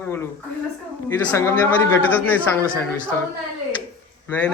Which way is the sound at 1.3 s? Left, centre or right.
Centre.